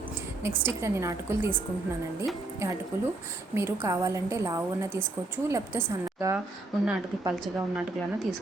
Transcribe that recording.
Next ఇక్కడ నేను అటుకులు తీసుకుంటున్నానండి. ఈ అటుకులు మీరు కావాలంటే లావు ఉన్న తీసుకోవచ్చు, లేకపోతే సన్నగా ఉన్న అటుకులు, పలచగా ఉన్న అటుకులన్నా తీసుకోవచ్చు.